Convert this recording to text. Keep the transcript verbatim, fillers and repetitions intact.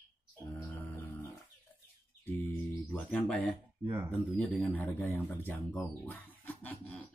eh, dibuatkan, Pak ya. Ya. Tentunya dengan harga yang terjangkau.